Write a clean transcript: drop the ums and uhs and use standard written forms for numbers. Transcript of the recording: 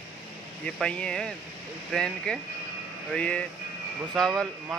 ये पहिए हैं ट्रेन के और ये भुसावल।